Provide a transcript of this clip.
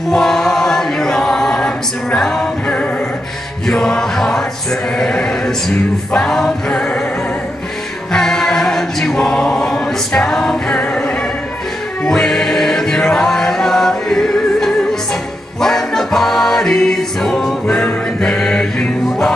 While your arms around her, your heart says you found her, and you won't astound her with your I love yous. When the party's over and there you are.